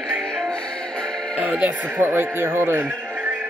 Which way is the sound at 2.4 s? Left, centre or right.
Right.